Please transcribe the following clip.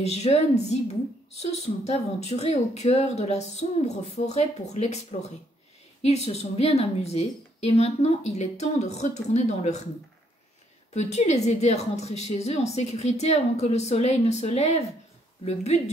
Les jeunes hiboux se sont aventurés au cœur de la sombre forêt pour l'explorer. Ils se sont bien amusés et maintenant il est temps de retourner dans leur nid. Peux-tu les aider à rentrer chez eux en sécurité avant que le soleil ne se lève? Le but